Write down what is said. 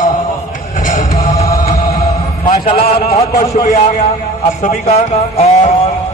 माशाल्लाह, बहुत बहुत शुक्रिया आप सभी का। और।